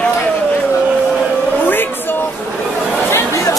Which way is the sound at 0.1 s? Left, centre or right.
Left.